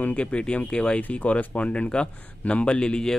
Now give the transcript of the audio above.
उनके Paytm KYC correspondent का number ले लीजिएगा।